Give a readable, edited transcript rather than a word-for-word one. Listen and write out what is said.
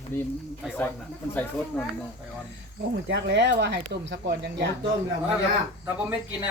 อันนี้มันใส่สดหน่อยเนาะ ไอออน บ่ฮู้จักแล้วว่าให้ต้มซะก่อนจังย่าง ต้มแล้วมาย่าง ถ้าผมไม่กินนะ